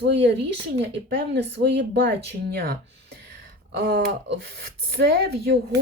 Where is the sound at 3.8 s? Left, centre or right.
Right.